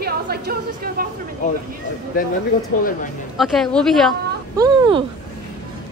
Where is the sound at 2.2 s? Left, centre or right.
Left.